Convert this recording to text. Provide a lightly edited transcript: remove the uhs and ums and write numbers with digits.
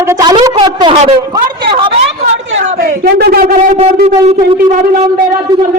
চালু করতে হবে। করতে হবে, করতে হবে। কেন্দ্র সরকারের বর্ধিত ইনসেন্টিভ অবিলম্বে রাজ্য সরকার।